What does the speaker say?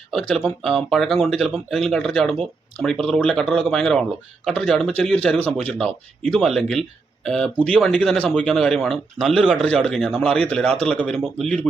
അത് ചിലപ്പം പഴക്കം കൊണ്ട് ചിലപ്പം ഏതെങ്കിലും ഗട്ടർ ചാടുമ്പോൾ, നമ്മുടെ ഇപ്പുറത്തെ റോഡിലെ ഗട്ടറുകളൊക്കെ ഭയങ്കരമാണല്ലോ, ഗട്ടർ ചാടുമ്പോൾ ചെറിയൊരു ചരിവ് സംഭവിച്ചിട്ടുണ്ടാവും. ഇതുമല്ലെങ്കിൽ പുതിയ വണ്ടിക്ക് തന്നെ സംഭവിക്കാവുന്ന കാര്യമാണ്. നല്ലൊരു ഗട്ടർ ചാടി കഴിഞ്ഞാൽ നമ്മളറിയത്തില്ല, രാത്രിയിലൊക്കെ വരുമ്പോൾ വലിയൊരു